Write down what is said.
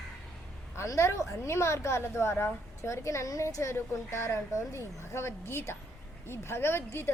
అందరూ అన్ని మార్గాల ద్వారా చివరికి నన్నే చేరుకుంటారంటోంది ఈ భగవద్గీత. ఈ భగవద్గీత.